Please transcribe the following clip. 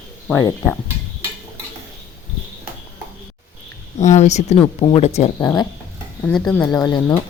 വഴറ്റാം. ആവശ്യത്തിന് ഉപ്പും കൂടെ ചേർക്കാവേ. എന്നിട്ട് നല്ലപോലെ ഒന്ന്